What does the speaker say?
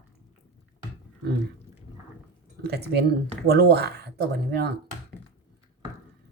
มันก็จะเป็นหัวรั่วตัวบัดนี้พี่น้อง